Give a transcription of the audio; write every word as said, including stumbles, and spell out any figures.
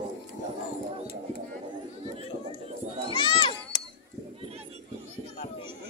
Tendangan dari salah satu pemain untuk coba-coba.